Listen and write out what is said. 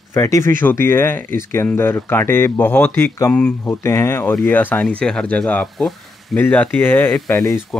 Fatty fish होती है, इसके अंदर कांटे बहुत ही कम होते हैं और ये आसानी से हर जगह आपको मिल जाती है। पहले इसको